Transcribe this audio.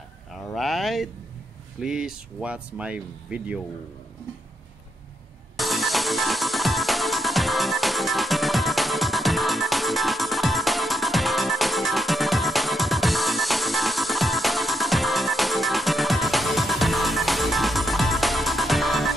Alright, please watch my video.